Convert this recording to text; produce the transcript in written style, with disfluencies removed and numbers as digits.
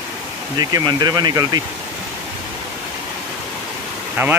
जी के मंदिर में निकलती। हमारे।